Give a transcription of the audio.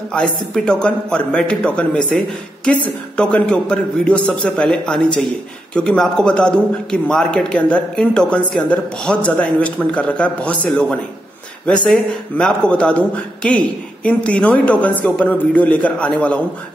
ICP token और matric token में से किस टोकन के ऊपर वीडियो सबसे पहले आनी चाहिए, क्योंकि मैं आपको बता दूं कि मार्केट के अंदर इन टोकन्स के अंदर बहुत ज्यादा इन्वेस्टमेंट कर रखा है बहुत से लोगों ने। वैसे मैं आपको बता दूं कि इन तीनों ही टोकन्स के ऊपर मैं वीडियो लेकर आने वाला हूं।